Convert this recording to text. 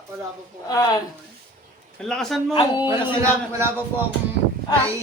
Wala pa po. Ah, Lakasan mo. Wala pa po akong.